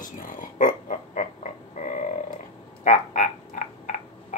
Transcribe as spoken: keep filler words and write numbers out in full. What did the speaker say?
Now.